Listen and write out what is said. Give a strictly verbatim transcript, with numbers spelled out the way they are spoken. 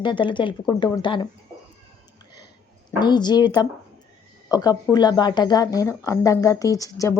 కృతజ్ఞతలు తెలుపుకుంటూ ఉంటాను. నీ జీవితం ఒక పూల బాటగా నేను అందంగా తీర్చిదిద్దబో.